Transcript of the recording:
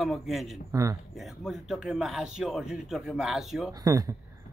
Ama gencin. Ha. Ya hikûmet toqê me hesiyo, aşî toqê me hesiyo.